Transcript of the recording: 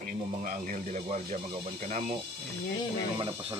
Ang imong mga anghel de la guardia magauban kanamo. Ug imong manapasalamat.